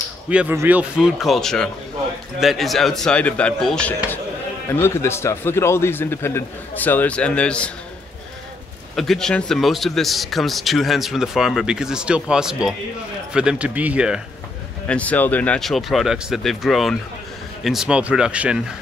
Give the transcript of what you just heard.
We have a real food culture that is outside of that bullshit. I mean, look at this stuff. Look at all these independent sellers, and there's a good chance that most of this comes to hands from the farmer, because it's still possible for them to be here and sell their natural products that they've grown in small production.